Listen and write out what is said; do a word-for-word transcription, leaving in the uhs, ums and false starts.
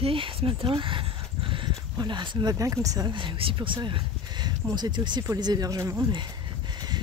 Ce matin, voilà, ça me va bien comme ça. C'est aussi pour ça. Bon, c'était aussi pour les hébergements, mais.